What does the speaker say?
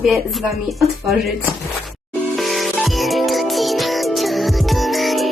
Z Wami otworzyć.